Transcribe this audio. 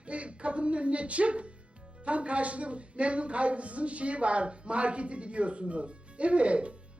Kapının önüne çık. Tam karşıda Memnun Kaygısız'ın şeyi var. Marketi biliyorsunuz. Evet.